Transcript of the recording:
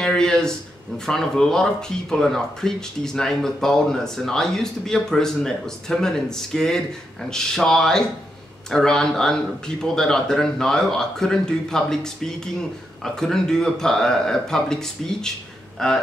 Areas in front of a lot of people, and I've preached his name with boldness. And I used to be a person that was timid and scared and shy around people that I didn't know. I couldn't do public speaking. I couldn't do a public speech.